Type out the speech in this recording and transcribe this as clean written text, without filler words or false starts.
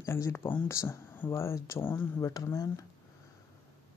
Exit Wounds by John Wetterman.